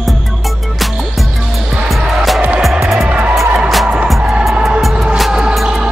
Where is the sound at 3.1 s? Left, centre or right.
Right.